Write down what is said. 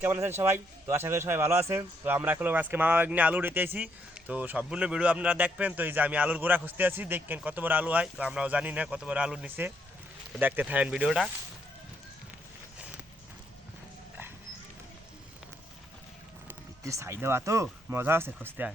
কেমন আছেন সবাই? তো আশা করি সবাই ভালো আছেন। তো আমরা এখন আজকে মামা বাগনে আলু দিতে আইছি। তো সম্পূর্ণ ভিডিও আপনারা দেখবেন। তো এই যে আমি আলুর গোড়া খুঁজতে আছি, দেখবেন কত বড় আলু হয়। তো আমরাও জানি না কত বড় আলু নিচে। তো দেখতে থাকেন ভিডিওটা। সাইড দেওয়া তো মজা আছে খুঁজতে।